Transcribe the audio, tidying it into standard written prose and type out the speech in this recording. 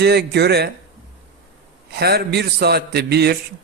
Göre her bir saatte bir.